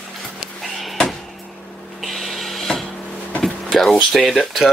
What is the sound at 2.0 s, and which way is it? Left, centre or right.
Music, centre.